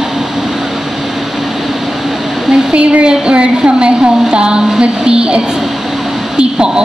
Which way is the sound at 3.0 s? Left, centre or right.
Right.